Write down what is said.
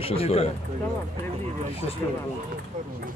Шестое.